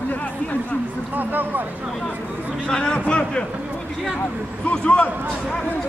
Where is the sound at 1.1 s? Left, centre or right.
Right.